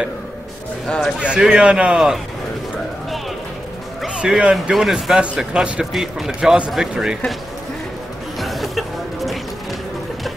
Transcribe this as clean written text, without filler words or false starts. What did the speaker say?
Suhyun doing his best to clutch defeat from the jaws of victory.